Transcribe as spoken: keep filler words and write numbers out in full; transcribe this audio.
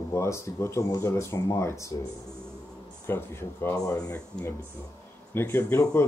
Ubaciti gotov model, recimo majice, kratkih rukava ili ne, nebitno. Neki, bilo koje.